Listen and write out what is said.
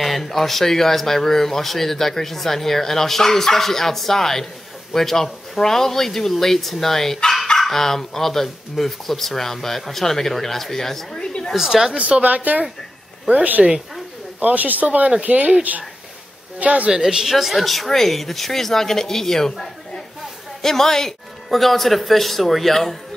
And I'll show you guys my room. I'll show you the decorations down here. And I'll show you especially outside, which I'll probably do late tonight. I'll have to move clips around, but I'll try to make it organized for you guys. Is Jasmine still back there? Where is she? Oh, she's still behind her cage. Jasmine, it's just a tree. The tree's not gonna eat you. It might. We're going to the fish store, yo.